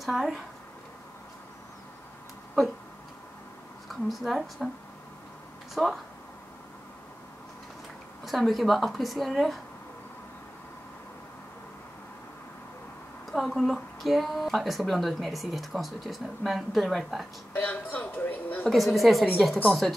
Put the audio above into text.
Här. Oj. Så kommer det sådär. Sen. Så. Och sen brukar jag bara applicera det på ögonlocket. Ja, jag ska blanda ut mer, det ser jättekonstigt ut just nu. Men be right back. Okej, så det ser jättekonstigt ut.